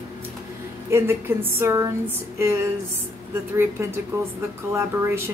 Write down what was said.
In the concerns is the Three of Pentacles, the collaboration.